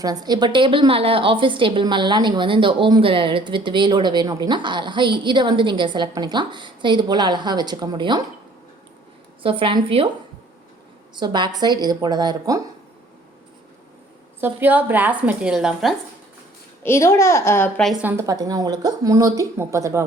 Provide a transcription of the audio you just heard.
Friends, இப்போ table மேலே, office table மேலெலாம் நீங்கள் வந்து இந்த ஓம்ங்கிற வித் வேலோட வேணும் அப்படின்னா அழகாக இதை வந்து நீங்கள் செலக்ட் பண்ணிக்கலாம். ஸோ இது போல் அழகாக வச்சுக்க முடியும். So front view, so back side இது போல் தான் இருக்கும். So pure பிராஸ் material தான் ஃப்ரெண்ட்ஸ். இதோட ப்ரைஸ் வந்து பார்த்திங்கன்னா உங்களுக்கு 330 ரூபா.